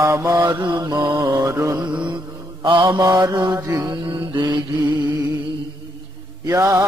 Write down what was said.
আমার মরণ আমার জিন্দেগি। ইয়া।